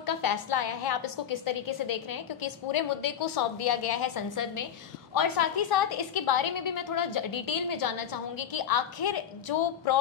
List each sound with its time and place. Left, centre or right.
0.0 s a woman's voice: left